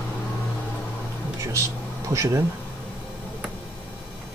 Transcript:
Just push it in.